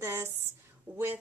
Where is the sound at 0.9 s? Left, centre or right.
Right.